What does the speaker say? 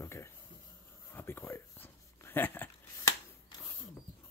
Okay. I'll be quiet.